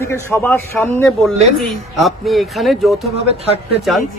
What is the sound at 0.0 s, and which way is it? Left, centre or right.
A man's voice, centre.